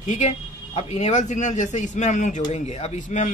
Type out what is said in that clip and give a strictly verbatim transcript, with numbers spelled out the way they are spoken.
ठीक है। अब इनेबल सिग्नल जैसे इसमें हम लोग जोड़ेंगे, अब इसमें हम।